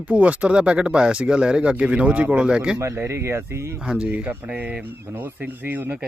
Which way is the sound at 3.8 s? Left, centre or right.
Centre.